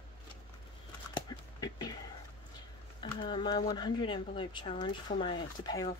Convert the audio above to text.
My 100 envelope challenge for to pay off